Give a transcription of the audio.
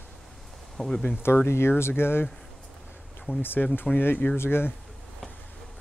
What would it have been, 30 years ago? 27, 28 years ago?